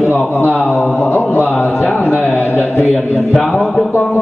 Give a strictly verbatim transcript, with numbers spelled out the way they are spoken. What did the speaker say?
Ngọt ngào mà ông bà cha mẹ đã truyền trao cho con.